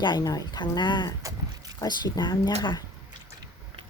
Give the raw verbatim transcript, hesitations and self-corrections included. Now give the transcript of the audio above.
ญ่หน่อยครั้งหน้า ก็ฉีดน้ำเนี่ยค่ะ